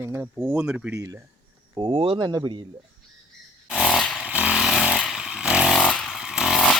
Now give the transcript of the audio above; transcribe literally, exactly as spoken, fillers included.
എങ്ങനെ പോകുന്നൊരു പിടിയില്ല, പോകുന്ന തന്നെ പിടിയില്ല.